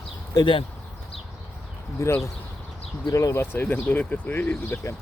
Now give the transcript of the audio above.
এই দেন বিড়ালের বাচ্চা, এই দেন দৌড়াইতেছে, এই যে দেখেন।